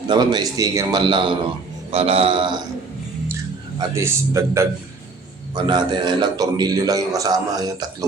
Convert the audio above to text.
Dapat may sticker man lang, ano, para at least dagdag pa natin. Ayan lang, tornilyo lang yung kasama. Ayan, tatlong.